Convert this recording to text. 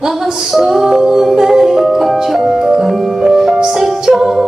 А соловейко тьохка все.